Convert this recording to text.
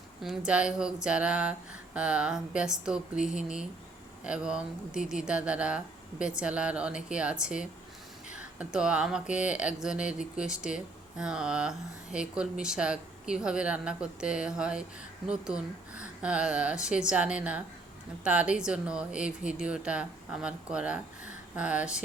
যাই হোক, যারা ব্যস্ত গৃহিণী এবং দিদি দাদারা, বেচালার অনেকে আছে, তো আমাকে একজনের রিকোয়েস্টে এই কলমি শাক কীভাবে রান্না করতে হয় নতুন, সে জানে না, তারই জন্য এই ভিডিওটা আমার করা। সে।